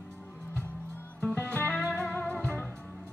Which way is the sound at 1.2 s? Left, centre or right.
Left.